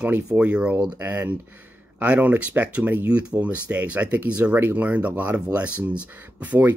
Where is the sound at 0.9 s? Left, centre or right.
Right.